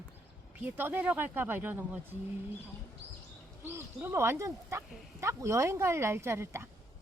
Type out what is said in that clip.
비에 떠내려갈까봐 이러는 거지. 그러면 완전 딱 여행 갈 날짜를 딱.